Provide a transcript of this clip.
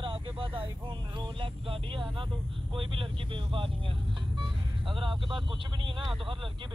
आपके पास iPhone, Rolex गाड़ी है ना, तो कोई भी लड़की बेवफा नहीं है। अगर आपके पास कुछ भी नहीं है ना, तो हर लड़की।